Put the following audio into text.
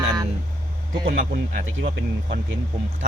ทุกคนบางคนอาจจะคิดว่าเป็นคอนเทนต์ผม